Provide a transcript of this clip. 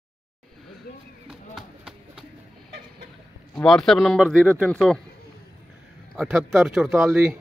WhatsApp number 0378 44।